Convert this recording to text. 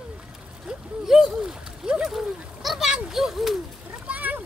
Yuhu, yuhu, terbang, yuhu, terbang.